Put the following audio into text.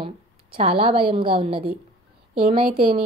చాలా భయంగా ఉన్నది. ఏమైతేనే.